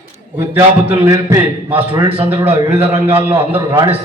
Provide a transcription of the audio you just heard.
విద్యాబుద్ధులు నేర్పి మా స్టూడెంట్స్ అందరూ కూడా వివిధ రంగాల్లో అందరూ రాణిస్తారు.